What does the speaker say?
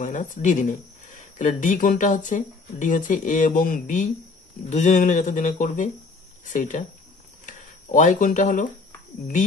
Minus D দিনে। তাহলে D কোনটা হচ্ছে? ডি হচ্ছে এ এবং বি দুজনে মিলে যত দিনে করবে সেইটা। ওয়াই কোনটা হলো? বি।